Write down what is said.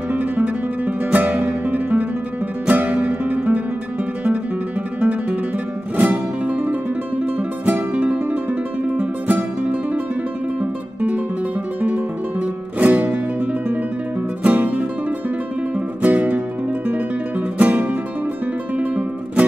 (no speech)